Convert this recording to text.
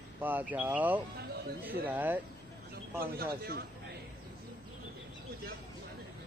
把脚提起来，放下去。